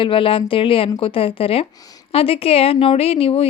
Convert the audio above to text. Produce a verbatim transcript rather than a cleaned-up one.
ಇಲ್ವಲ್ಲ ಅಂತೇಳಿ ಅನ್ಕೋತಾ ಇರ್ತಾರೆ. ಅದಕ್ಕೆ ನೋಡಿ ನೀವು.